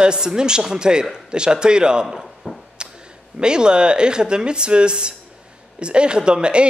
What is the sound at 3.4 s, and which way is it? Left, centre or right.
Speech, right.